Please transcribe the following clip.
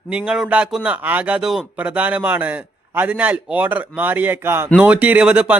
നിങ്ങളുണ്ടാക്കുന്ന ആഘാതവും പ്രധാനമാണ്. അതിനാൽ ഓർഡർ മാറിയേക്കാം. 120.